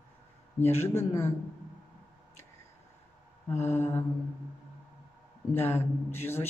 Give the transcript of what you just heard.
Неожиданно. Да,